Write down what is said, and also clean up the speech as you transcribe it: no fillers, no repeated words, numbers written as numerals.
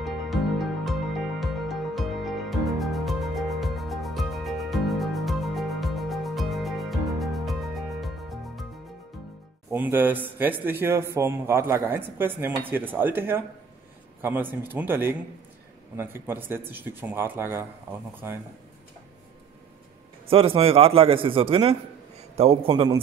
Um das Restliche vom Radlager einzupressen, nehmen wir uns hier das alte her. Kann man das nämlich drunter legen und dann kriegt man das letzte Stück vom Radlager auch noch rein. So, das neue Radlager ist jetzt so drinne. Da oben kommt dann unser